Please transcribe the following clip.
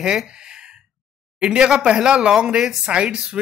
हैं। इंडिया का पहला long range side.